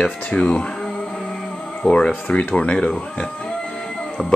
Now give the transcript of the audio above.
F2 or F3 Tornado.